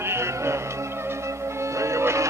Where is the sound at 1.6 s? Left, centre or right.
Right.